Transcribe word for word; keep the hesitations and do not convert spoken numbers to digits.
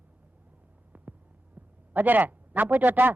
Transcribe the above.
வாத்தியாரே, நான் போயிட்டு வரட்டா?